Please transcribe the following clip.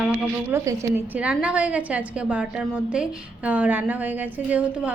জামা কাপড়গুলো কেচে নিচ্ছি। রান্না হয়ে গেছে আজকে 12টার মধ্যেই রান্না হয়ে গেছে। যেহেতু।